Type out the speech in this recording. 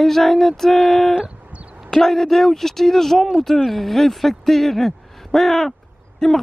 Zijn het kleine deeltjes die de zon moeten reflecteren. Maar ja, je mag.